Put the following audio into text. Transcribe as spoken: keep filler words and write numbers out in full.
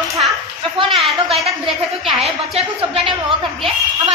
था, मैं फोन आया तो गए तक देखे तो क्या है, बच्चे को सब जने वो कर दिए।